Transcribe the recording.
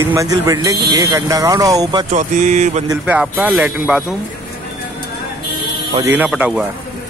3 मंजिल बिल्डिंग, एक अंडरग्राउंड और ऊपर चौथी मंजिल पे आपका लैट्रिन बाथरूम और जीना पटा हुआ है।